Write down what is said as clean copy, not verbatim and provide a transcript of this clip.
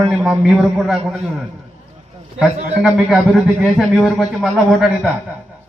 మీ ఊరికి కూడా రాకుండా చూడండి. ఖచ్చితంగా మీకు అభివృద్ధి చేసే మీ ఊరికి వచ్చి మళ్ళీ ఓటు అడుగుతా.